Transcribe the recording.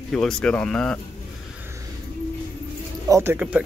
He looks good on that. I'll take a picture.